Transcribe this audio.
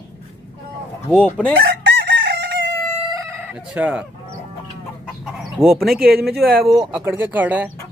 वो अपने, अच्छा, वो अपने केज में जो है वो अकड़ के खड़ा है।